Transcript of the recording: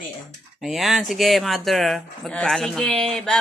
Ayan, sige, mother. Magpaalam na. Sige, bye.